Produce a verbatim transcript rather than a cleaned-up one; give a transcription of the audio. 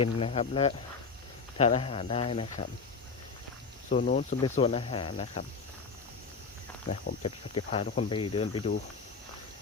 นะครับ และ ทานอาหารได้นะครับ ส่วนโน้นเป็นส่วนอาหารนะครับ นะผมจะจะพาทุกคนไปเดินไปดู